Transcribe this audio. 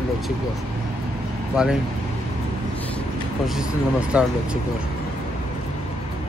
Chicos, ¿vale? Consiste en demostrarlo, chicos.